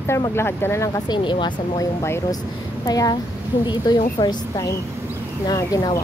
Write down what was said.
Maglakad ka na lang kasi iniiwasan mo yung virus. Kaya hindi ito yung first time na ginawa.